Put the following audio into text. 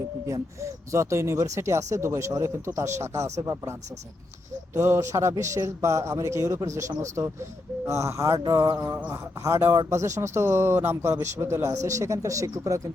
European যত university আছে Dubai শহরে কিন্তু তার শাখা আছে বা ব্রাঞ্চ আছে। তো সারা বিশ্বের বা আমেরিকা, ইউরোপের যে সমস্ত হার্ড অ্যাওয়ার্ড বা যে সমস্ত নামকরা বিশ্ববিদ্যালয় আছে, সেখানকার শিক্ষকরা কিন্তু।